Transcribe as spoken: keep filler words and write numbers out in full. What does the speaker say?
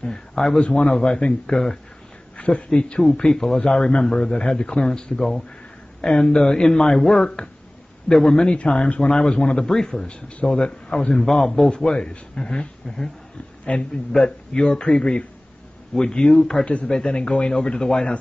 Mm. I was one of, I think, uh, fifty-two people, as I remember, that had the clearance to go. And uh, in my work, there were many times when I was one of the briefers, so that I was involved both ways. Mm-hmm, mm-hmm. And but your pre-brief, would you participate then in going over to the White House?